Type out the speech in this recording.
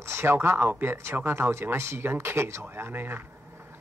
超较后壁，超较头前啊，时间刻出来按呢啊。